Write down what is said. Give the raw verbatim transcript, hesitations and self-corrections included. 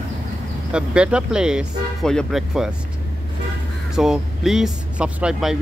A better place for your breakfast. So please subscribe my